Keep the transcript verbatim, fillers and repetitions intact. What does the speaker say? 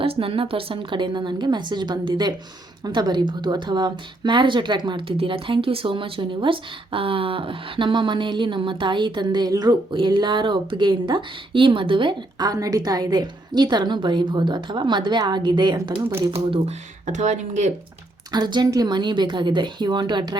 ನನ್ನ ಪರ್ಸನ್ ಕಡೆಯಿಂದ ನನಗೆ ಮೆಸೇಜ್ ಬಂದಿದೆ ಅಂತ ಬರಿಬೋದು. ಅಥವಾ ಮ್ಯಾರೇಜ್ ಅಟ್ರ್ಯಾಕ್ಟ್ ಮಾಡ್ತಿದ್ದೀರಾ, "Thank you so much, universe. ನಮ್ಮ ಮನೆಯಲ್ಲಿ ನಮ್ಮ ತಾಯಿ, ತಂದೆ ಎಲ್ಲರೂ ಎಲ್ಲರ ಒಪ್ಪಿಗೆಯಿಂದ ಈ ಮದುವೆ ನಡೀತಾ ಇದೆ," ಈ ಥರನೂ ಬರೀಬಹುದು. ಅಥವಾ ಮದುವೆ ಆಗಿದೆ ಅಂತಲೂ ಬರಿಬಹುದು. ಅಥವಾ ನಿಮಗೆ ಅರ್ಜೆಂಟ್ಲಿ ಮನಿ ಬೇಕಾಗಿದೆ, you want to attract.